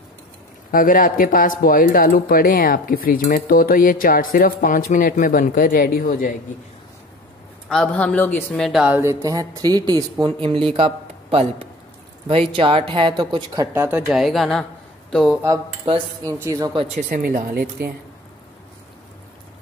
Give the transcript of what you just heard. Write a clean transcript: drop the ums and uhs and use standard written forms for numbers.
अगर आपके पास बॉइल्ड आलू पड़े हैं आपकी फ्रिज में तो ये चाट सिर्फ 5 मिनट में बनकर रेडी हो जाएगी। अब हम लोग इसमें डाल देते हैं 3 टीस्पून इमली का पल्प। भाई चाट है तो कुछ खट्टा तो जाएगा ना, तो अब बस इन चीज़ों को अच्छे से मिला लेते हैं।